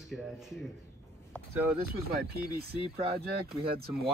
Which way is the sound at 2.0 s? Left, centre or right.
Right.